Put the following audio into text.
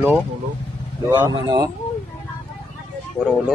Ulo. Dua. Ano? Puro ulo.